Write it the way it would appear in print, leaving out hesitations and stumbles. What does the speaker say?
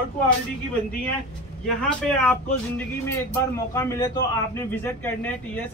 Quality की बनती है। यहाँ पे आपको जिंदगी में एक बार मौका मिले तो आपने विजिट करने है TS।